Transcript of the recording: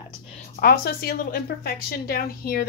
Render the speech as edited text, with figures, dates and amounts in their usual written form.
I also see a little imperfection down here.